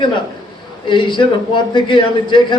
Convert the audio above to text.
না, এই ইসের পর থেকে আমি যেখানে।